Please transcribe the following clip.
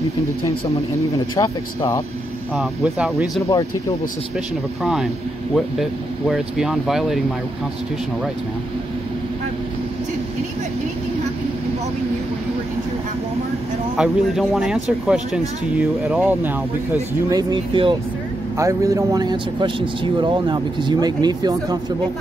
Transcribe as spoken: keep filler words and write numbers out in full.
You can detain someone in even a traffic stop uh, without reasonable articulable suspicion of a crime where, where it's beyond violating my constitutional rights, ma'am. Um, did anybody, anything happen involving you where you were injured at Walmart at all? I really don't want to answer questions to you at all now because you made me feel... I really don't want to answer questions to you at all now because you make me feel uncomfortable.